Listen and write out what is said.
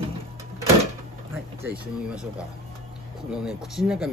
はい、じゃあ一緒に見ましょうか。このね、口の中。